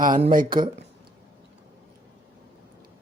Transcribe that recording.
Hand mic.